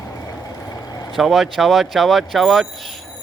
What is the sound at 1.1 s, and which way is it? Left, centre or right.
Speech, centre.